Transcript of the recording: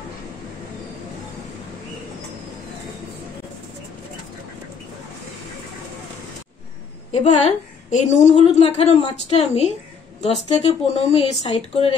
এবার এই নুন হলুদ মাখানো মাছটা আমি 10 থেকে 15 মিনিট সাইড করে।